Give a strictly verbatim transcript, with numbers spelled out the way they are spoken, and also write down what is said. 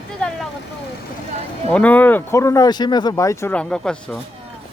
달라고 또. 오늘 코로나 심해서 마이쮸를 안 갖고 왔어.